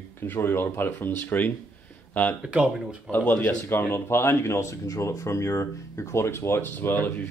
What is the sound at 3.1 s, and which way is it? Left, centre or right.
Speech, left.